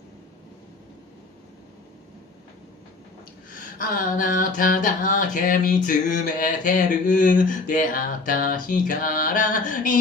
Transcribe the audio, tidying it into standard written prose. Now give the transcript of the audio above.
あなただけ見つめてる。出会った日から。